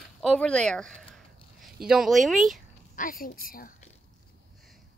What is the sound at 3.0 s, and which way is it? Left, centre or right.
Speech, left.